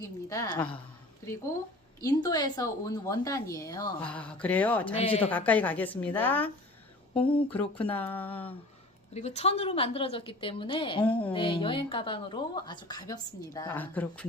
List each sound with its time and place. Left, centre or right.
0.0 s a woman's voice: centre
2.0 s a woman's voice: centre
4.9 s a woman's voice: left
5.3 s a woman's voice: centre
7.3 s a woman's voice: centre
7.8 s a woman's voice: centre
9.1 s a woman's voice: left; by 14.3 s centre